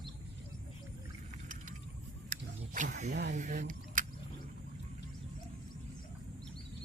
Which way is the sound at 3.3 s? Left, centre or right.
Right.